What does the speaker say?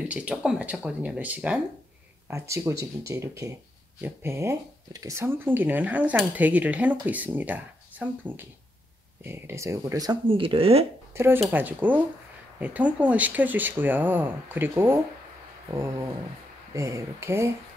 이제 조금 마쳤거든요. 몇 시간 마치고 지금 이제 이렇게 옆에 이렇게 선풍기는 항상 대기를 해놓고 있습니다. 선풍기. 네, 그래서 요거를 선풍기를 틀어줘 가지고 네, 통풍을 시켜 주시고요. 그리고 네, 이렇게.